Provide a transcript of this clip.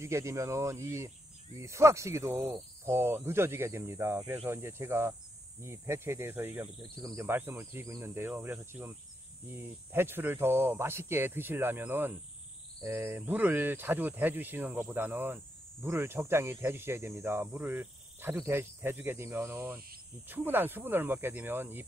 주게 되면은 이 수확 시기도 더 늦어지게 됩니다. 그래서 이제 제가 이 배추에 대해서 이게 지금 이제 말씀을 드리고 있는데요. 그래서 지금 이 배추를 더 맛있게 드시려면은 물을 자주 대주시는 것보다는 물을 적당히 대주셔야 됩니다. 물을 자주 대주게 되면은 충분한 수분을 먹게 되면 이